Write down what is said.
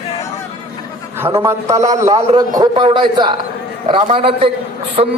हनुमंताला लाल रंग खूप आवडायचा. रामायणात एक सुंदर.